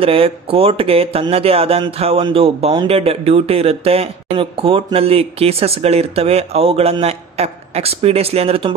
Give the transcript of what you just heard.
ಅಂದರೆ ಕೋರ್ಟ್ಗೆ ತನ್ನದೇ ಆದಂತಹ ಒಂದು ಬೌಂಡೆಡ್ ಡ್ಯೂಟಿ ಇರುತ್ತೆ. ಏನು ಕೋರ್ಟ್ನಲ್ಲಿ ಕೇಸಸ್ಗಳಿರ್ತವೆ, ಅವುಗಳನ್ನು ಎಕ್ಸ್ಪೀಡಿಯಸ್ಲಿ ಅಂದರೆ ತುಂಬ.